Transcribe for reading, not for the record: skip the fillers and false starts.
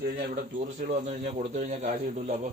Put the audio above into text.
കഴിഞ്ഞാൽ ഇവിടെ ടൂറിസ്റ്റുകൾ വന്നു കഴിഞ്ഞാൽ കൊടുത്തു കഴിഞ്ഞാൽ കാശ് കിട്ടില്ല. അപ്പോൾ.